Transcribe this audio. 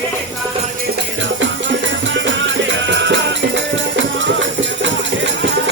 (no speech)